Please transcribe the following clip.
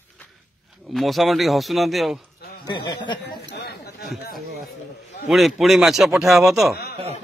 ମଉସାମାନେ ଟିକେ ହସୁନାହାନ୍ତି ଆଉ। ପୁଣି ମାଛ ପଠା ହବ ତ?